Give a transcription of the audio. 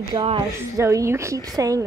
Gosh, so you keep saying